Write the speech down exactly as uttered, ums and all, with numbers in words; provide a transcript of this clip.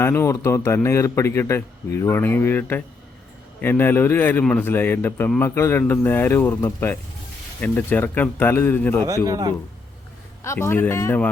ഞാനും ഓർത്തോ തന്നെ കയറി പഠിക്കട്ടെ, വീഴുവാണെങ്കിൽ വീഴട്ടെ. എന്നാൽ ഒരു കാര്യം മനസ്സിലായി, എന്റെ പെമ്മക്കൾ രണ്ടും നേരെ ഊർന്നപ്പം എന്റെ ചെറുക്കൻ തല തിരിഞ്ഞൊരു ഒറ്റ ഉരുളു. പിന്നെ ഇത് എന്റെ.